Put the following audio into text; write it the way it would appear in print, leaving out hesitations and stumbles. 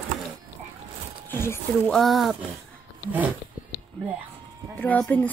She just threw up. Threw up in the